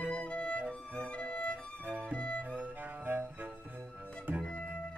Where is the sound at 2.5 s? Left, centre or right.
Right.